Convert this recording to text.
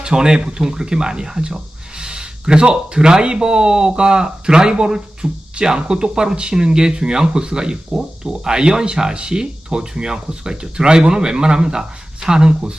전에 보통 그렇게 많이 하죠. 그래서 드라이버를 죽지 않고 똑바로 치는 게 중요한 코스가 있고 또 아이언샷이 더 중요한 코스가 있죠. 드라이버는 웬만하면 다 사는 코스.